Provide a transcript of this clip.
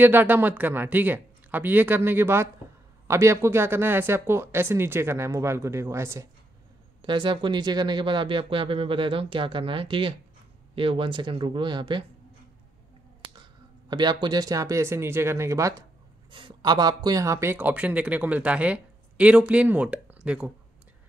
Data मत करना, ठीक है। अब ये करने के बाद अभी आपको क्या करना है, ऐसे आपको ऐसे नीचे करना है मोबाइल को, देखो ऐसे। तो ऐसे आपको नीचे करने के बाद अभी आपको यहाँ पे मैं बताता हूँ क्या करना है, ठीक है। ये 1 सेकेंड रुक लो यहाँ पे। अभी आपको जस्ट यहाँ पे ऐसे नीचे करने के बाद अब आपको यहाँ पे एक ऑप्शन देखने को मिलता है एरोप्लेन मोड, देखो।